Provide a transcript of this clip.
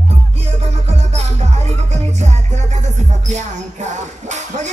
Io Obama con la bamba, arrivo con il jet, la casa si fa bianca. Voglio